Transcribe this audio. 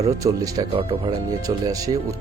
40 টাকা অটো ভাড়া নিয়ে চলে আসি।